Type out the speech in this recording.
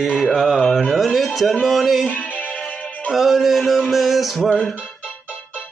Are no little money, all in a man's world.